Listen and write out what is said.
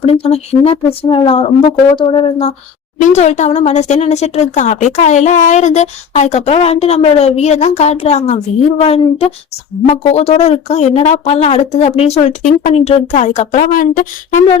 அப்படின்னு சொன்னா என்ன பிரச்சனை இல்லை, ரொம்ப கோவத்தோட இருந்தான் அப்படின்னு சொல்லிட்டு அவனும் மனசுல நினைச்சிட்டு இருக்கான். அப்படியே காலையில ஆயிருது. அதுக்கப்புறம் வந்துட்டு நம்மளோட வீரை தான் காட்டுறாங்க. வீர் வந்துட்டு செம்ம கோவத்தோட இருக்கான். என்னடா பண்ணலாம் அடுத்தது அப்படின்னு சொல்லிட்டு திங்க் பண்ணிட்டு இருக்கா. அதுக்கப்புறம் வந்துட்டு நம்மளோட